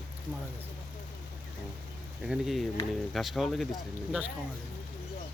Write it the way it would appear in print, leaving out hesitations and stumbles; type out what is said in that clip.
মারা গেছে। ও, এখানে কি মানে ঘাস খাওয়া লেগে দিচ্ছিলেন নাকি? ঘাস খাওয়া লাগে।